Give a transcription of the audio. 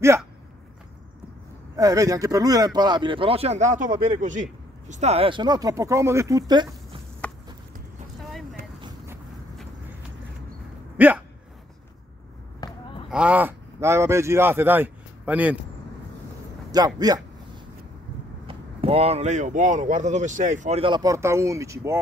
Via! Vedi, anche per lui era imparabile, però ci è andato, va bene così. Ci sta, se no troppo comode tutte. Stava in mezzo. Via! Ah, dai, vabbè, girate, dai. Fa niente. Andiamo, via! Buono, Leo, buono, guarda dove sei, fuori dalla porta 11, buono.